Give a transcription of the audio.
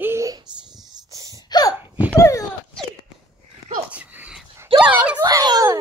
Dinosaur!